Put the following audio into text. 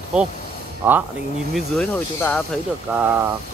Thô. Đó, thì nhìn bên dưới thôi chúng ta thấy được.